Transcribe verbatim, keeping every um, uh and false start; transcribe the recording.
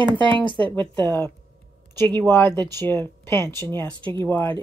Things that with the Jiggy Wad that you pinch. And yes, Jiggy Wad.